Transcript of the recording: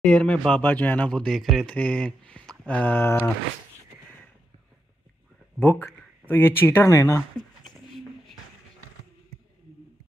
देर में बाबा जो है ना वो देख रहे थे बुक, तो ये चीटर ने ना।